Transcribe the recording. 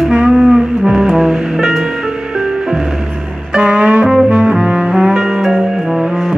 (no speech)